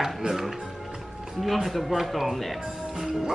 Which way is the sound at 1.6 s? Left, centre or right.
Centre.